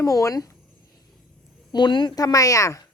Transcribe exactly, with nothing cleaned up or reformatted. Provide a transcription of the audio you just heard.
หมุน หมุนทำไมอ่ะ